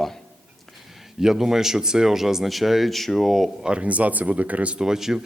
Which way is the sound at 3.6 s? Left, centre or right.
Right.